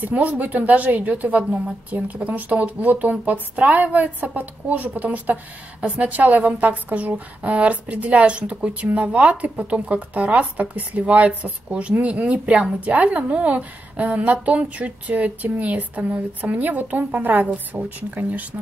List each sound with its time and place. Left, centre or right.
0.0 s a woman's voice: right